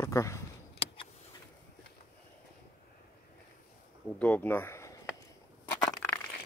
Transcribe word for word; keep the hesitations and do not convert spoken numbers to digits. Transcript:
Удобно.